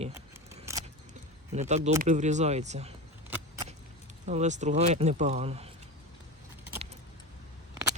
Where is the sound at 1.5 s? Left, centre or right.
Right.